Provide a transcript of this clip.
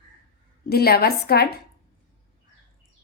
The Lovers card.